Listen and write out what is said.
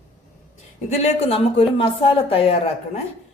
ഇതിലേക്ക് നമുക്കൊരു മസാല തയ്യാറാക്കണേ.